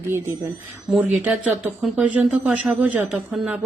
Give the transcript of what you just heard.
দিয়ে দিবেন। মুরগিটা যতক্ষণ পর্যন্ত কষাবো, যতক্ষণ না।